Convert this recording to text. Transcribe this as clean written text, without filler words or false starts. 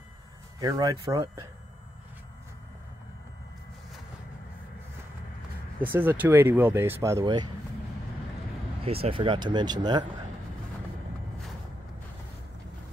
Air ride front. This is a 280 wheelbase, by the way, in case I forgot to mention that.